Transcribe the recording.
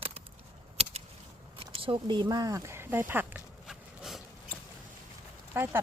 โชคดีมากได้ผัก ได้ตัด